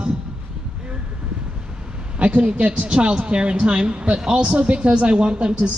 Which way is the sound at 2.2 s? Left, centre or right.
Right.